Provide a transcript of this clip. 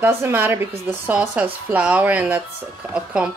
Doesn't matter because the sauce has flour and that's